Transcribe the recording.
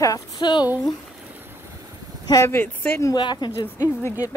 Have to have it sitting where I can just easily get